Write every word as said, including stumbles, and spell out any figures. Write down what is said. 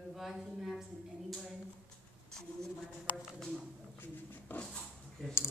Revise your maps in any way, I need them by the first of the month of June. Okay, so.